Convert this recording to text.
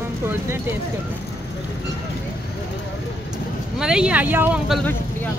हम खोलते हैं, टेस्ट करते हैं। मज़ा ही आ गया। अंकल का शुक्रिया।